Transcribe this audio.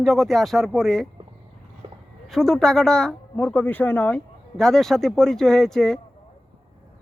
জগতে আসার পরে শুধু টাকাটা মূর্খ বিষয় নয়, যাদের সাথে পরিচয় হয়েছে।